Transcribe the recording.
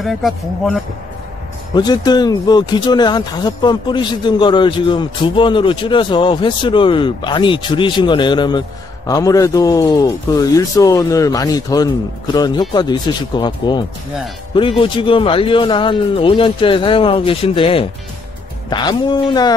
그러니까 두 번을. 어쨌든 뭐 기존에 한 5번 뿌리시던 거를 지금 2번으로 줄여서 횟수를 많이 줄이신 거네요. 그러면 아무래도 그 일손을 많이 던 그런 효과도 있으실 것 같고. 예. 그리고 지금 알리오나 한 5년째 사용하고 계신데 나무나